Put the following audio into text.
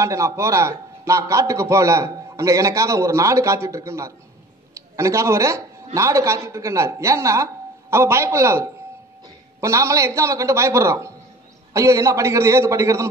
நான் போறேன், நான் காட்டுக்கு போகல, அங்க எனக்காக ஒரு நாடு காத்துட்டு இருக்குன்னார். எனக்காக ஒரு நாடு காத்துட்டு இருக்குன்னார். ஏன்னா அவ பயப்படல. அவர் இப்போ நாமெல்லாம் எக்ஸாமை கண்டு பயப்படுறோம், ஐயோ என்ன படிக்கிறது ஏது படிக்கிறதுன்னு.